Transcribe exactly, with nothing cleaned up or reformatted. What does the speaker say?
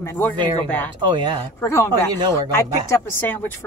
And we're going to go back. Much. Oh, yeah. oh, We're going back. You know we're going back. I picked up a sandwich for